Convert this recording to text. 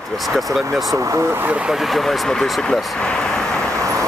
Kas yra nesaugu ir pažeidžiama eismo taisykles.